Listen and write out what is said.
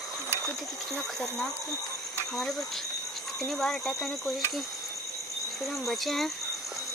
खुद देखिए कितना खतरनाक है, हमारे पर कितनी बार अटैक करने की कोशिश की, फिर हम बचे हैं।